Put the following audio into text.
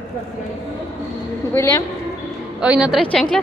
William, ¿hoy no traes chanclas?